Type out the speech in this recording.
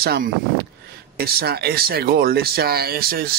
Ese gol, ese.